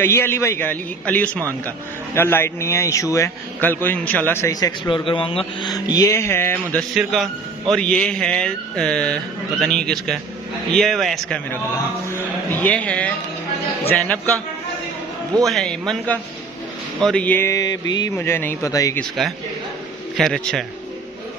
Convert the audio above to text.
ये अली भाई का, अली उस्मान का। यार लाइट नहीं है, इशू है, कल को इंशाल्लाह सही से एक्सप्लोर करवाऊंगा। ये है मुदस्सिर का और ये है पता नहीं किसका है, ये वैस का है मेरा ख्याल। हाँ, ये है ज़ैनब का, वो है इमन का, और ये भी मुझे नहीं पता ये किसका है। खैर अच्छा है।